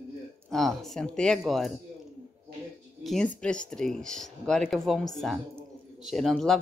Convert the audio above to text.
Ó, sentei agora. 15 para as 3. Agora que eu vou almoçar. Cheirando.